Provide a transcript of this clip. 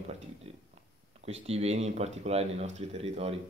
Questi beni in particolare nei nostri territori.